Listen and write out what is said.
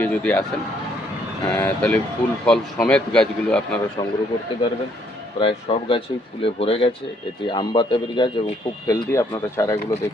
যদি আসেন তাহলে ফুল ফল সমেত গাছগুলো আপনারা সংগ্রহ করতে পারবেন। প্রায় সব গাছেই ফুলে ভরে গেছে। এটি আমবাতাবির গাছ এবং খুব হেলদি। আপনারা চারাগুলো দেখে।